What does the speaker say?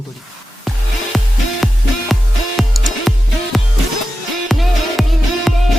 করি।